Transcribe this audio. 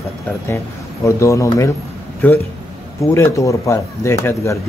करते हैं और दोनों मुल्क जो पूरे तौर पर दहशत गर्दी।